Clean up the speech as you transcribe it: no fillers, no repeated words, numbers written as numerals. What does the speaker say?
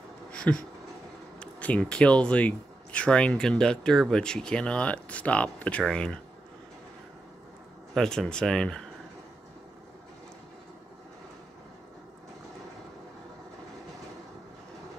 Can kill the train conductor, but she cannot stop the train. That's insane.